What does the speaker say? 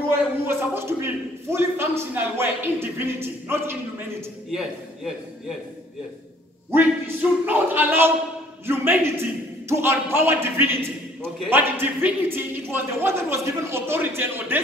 We were supposed to be fully functional were in divinity, not in humanity. We should not allow humanity to outpower divinity. But divinity, it was the one that was given authority and audacity.